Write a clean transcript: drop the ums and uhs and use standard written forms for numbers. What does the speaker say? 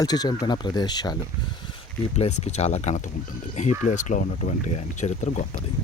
కాల్చి చంపిన ప్రదేశాలు. ఈ ప్లేస్కి చాలా ఘనత ఉంటుంది. ఈ ప్లేస్లో ఉన్నటువంటి ఆయన చరిత్ర గొప్పది.